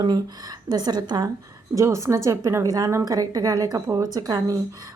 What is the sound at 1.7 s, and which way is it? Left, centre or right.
Speech, right.